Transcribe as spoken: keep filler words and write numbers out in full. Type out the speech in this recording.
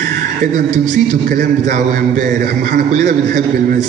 إيه ده انتوا نسيتوا الكلام بتاع امبارح؟ ما إحنا كلنا بنحب المسيح.